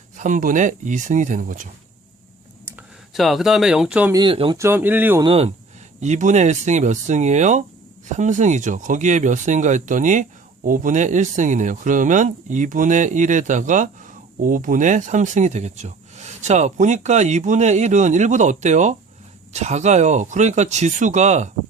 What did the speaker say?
3분의 2승이 되는 거죠. 자, 그 다음에 0.125는 2분의 1승이 몇 승이에요? 3승이죠. 거기에 몇 승인가 했더니 5분의 1승이네요. 그러면 2분의 1에다가 5분의 3승이 되겠죠. 자, 보니까 2분의 1은 1보다 어때요? 작아요. 그러니까 지수가